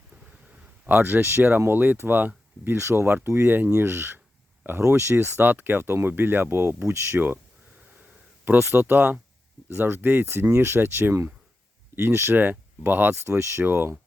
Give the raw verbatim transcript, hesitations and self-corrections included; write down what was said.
Адже щира молитва більшого вартує, ніж гроші, статки, автомобілі або будь-що. Простота завжди цінніша, чим інше багатство, що.